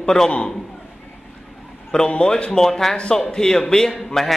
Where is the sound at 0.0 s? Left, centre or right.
Centre.